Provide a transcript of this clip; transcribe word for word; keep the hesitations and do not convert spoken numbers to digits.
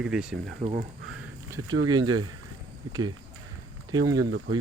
이렇게 되어 있습니다. 그리고 저쪽에 이제 이렇게 대웅전도 보이고.